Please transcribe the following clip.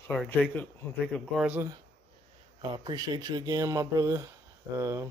Sorry, Jacob Garza. I appreciate you again, my brother.